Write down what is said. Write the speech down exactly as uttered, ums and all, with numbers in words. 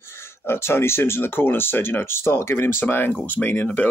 Uh, Tony Sims in the corner said, you know, start giving him some angles, meaning a bit of